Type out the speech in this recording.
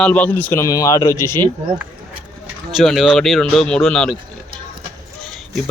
4 బాక్సులు తీసుకున్నాం మేము ఆర్డర్ వచ్చేసి. చూడండి, 1 2 3 4. ఈ.